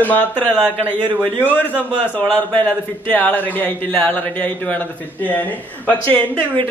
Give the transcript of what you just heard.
മാത്രം ഇതാക്കണം ഈ ഒരു വലിയൊരു സംഭവം സോളാർ പാനൽ അത് ഫിറ്റ് ചെയ്യാൻ ആളെ റെഡി ആയിട്ടില്ല. ആളെ റെഡി ആയിട്ട് വേണം അത് ഫിറ്റ് ചെയ്യാൻ. പക്ഷെ എന്റെ വീട്ടിൽ